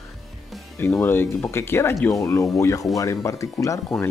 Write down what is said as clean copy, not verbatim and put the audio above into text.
El número de equipos que quieras. Yo lo voy a jugar en particular con el